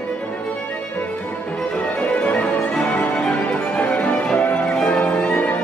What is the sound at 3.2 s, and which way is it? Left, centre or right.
Music, centre.